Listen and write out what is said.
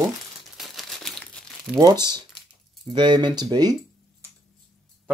What they're meant to be.